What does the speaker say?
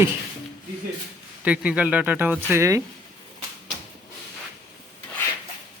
Technical ডাটাটা হচ্ছে এই।